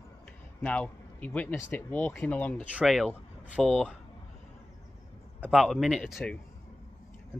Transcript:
Now, he witnessed it walking along the trail for about a minute or two. And